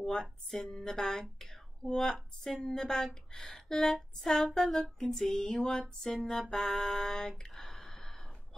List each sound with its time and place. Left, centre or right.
0.0 s speech: centre
5.0 s speech: centre
6.5 s music: centre